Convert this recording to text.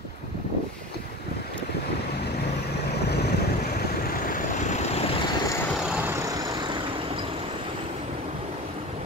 (no speech)